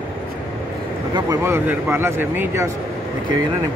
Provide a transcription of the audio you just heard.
Acá podemos observar las semillas de que vienen en